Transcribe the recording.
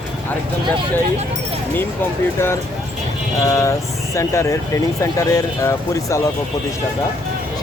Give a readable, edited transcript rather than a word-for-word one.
আরেকজন ব্যবসায়ী, মিম কম্পিউটার সেন্টারের, ট্রেনিং সেন্টারের পরিচালক ও প্রতিষ্ঠাতা।